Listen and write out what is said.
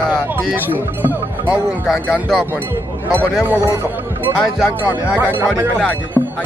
Ibu ọwụ nganga ndị ọbụla ọbụla enweghị ụzọ anyị ji nka ọbịa aga nke ọrịa imele gị.